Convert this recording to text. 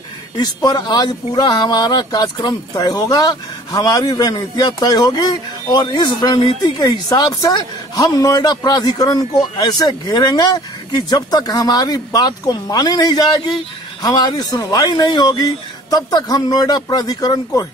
इस पर आज पूरा हमारा कार्यक्रम तय होगा, हमारी रणनीतियां तय होगी और इस रणनीति के हिसाब से हम नोएडा प्राधिकरण को ऐसे घेरेंगे कि जब तक हमारी बात को मानी नहीं जाएगी, हमारी सुनवाई नहीं होगी, तब तक हम नोएडा प्राधिकरण को।